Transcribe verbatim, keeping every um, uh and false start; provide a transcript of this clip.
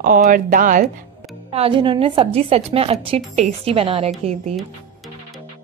और दाल। आज इन्होंने सब्जी सच में अच्छी टेस्टी बना रखी थी।